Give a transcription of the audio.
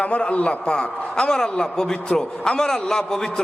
আমার আল্লাহ পাক, আমার আল্লাহ পবিত্র, আমার আল্লাহ পবিত্র।